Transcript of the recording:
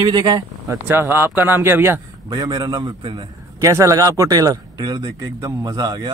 भी देखा है। अच्छा, आपका नाम क्या है भैया? भैया मेरा नाम विपिन है। कैसा लगा आपको ट्रेलर? ट्रेलर देख के एकदम मजा आ गया।